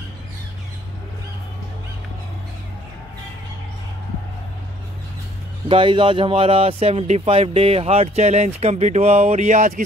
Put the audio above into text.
Guys आज हमारा 75 day hard challenge complete हुआ और ये आज की।